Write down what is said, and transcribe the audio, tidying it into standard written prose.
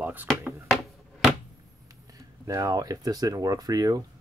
Lock screen. Now, if this didn't work for you,